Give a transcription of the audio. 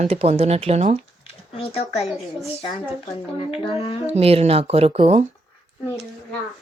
పొందునట్లును, మీతో కలిసి విశ్రాంతి పొందినట్లును, మీరు నా కొరకు మీరు నా.